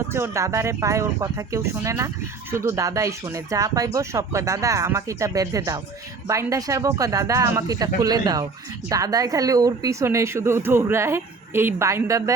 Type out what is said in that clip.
হচ্ছে ওর দাদারে পায়, ওর কথা কেউ শোনে না, শুধু দাদাই শোনে। যা পাইবো সব কয়, দাদা আমাকে এটা বেঁধে দাও। বাইন্দা সারবো, কয় দাদা আমাকে এটা খুলে দাও। দাদাই খালি ওর পিছনে শুধু দৌড়ায়, এই বাইন্দা দেয়।